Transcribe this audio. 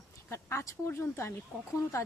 কারণ আজ পর্যন্ত আমি কখনো তাদের।